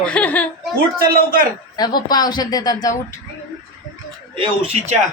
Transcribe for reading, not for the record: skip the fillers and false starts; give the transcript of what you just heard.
उठ, चल लवकर. त्या पप्पा औषध देतात, जा उठ. ए उशीच्या.